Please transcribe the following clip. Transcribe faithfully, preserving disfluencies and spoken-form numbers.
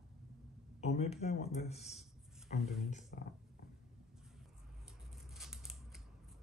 Or maybe I want this underneath that.